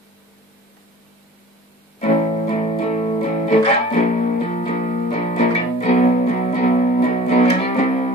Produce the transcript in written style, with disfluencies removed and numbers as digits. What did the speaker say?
(no speech)